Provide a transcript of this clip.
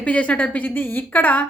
చేసినట్టు అనిపించింది. ఇక్కడ.